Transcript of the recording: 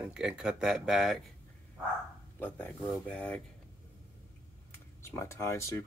And cut that back. Let that grow back. It's my Thai super.